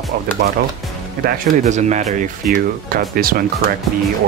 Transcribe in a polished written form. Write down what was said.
Of the bottle. It actually doesn't matter if you cut this one correctly.